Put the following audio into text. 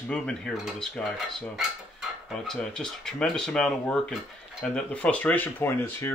Movement here with this guy. So, but just a tremendous amount of work, and the frustration point is here.